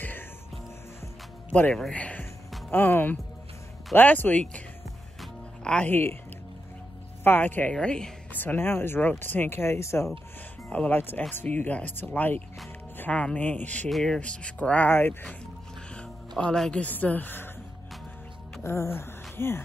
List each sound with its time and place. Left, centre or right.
1.5 s speech: centre
5.9 s speech: left
7.2 s speech: left
7.7 s speech: centre
8.4 s speech: left
10.7 s speech: centre
13.8 s speech: centre; by 15.1 s left
16.0 s music: centre
16.8 s speech: centre
18.6 s speech: left